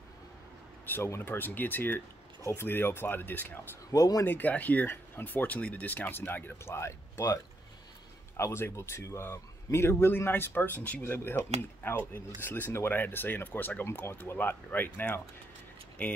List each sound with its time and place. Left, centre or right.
0.8 s speech: left
3.9 s speech: left
4.3 s speech: left
8.4 s a man's voice: left